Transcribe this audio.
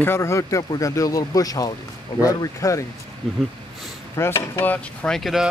Cutter hooked up, we're going to do a little bush hogging, a rotary cutting. Press the clutch, crank it up.